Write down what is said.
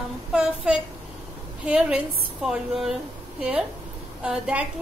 Perfect hair rinse for your hair. That